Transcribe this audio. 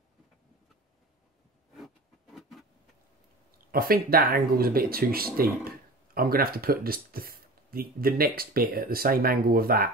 I think that angle is a bit too steep. I'm going to have to put the next bit at the same angle of that.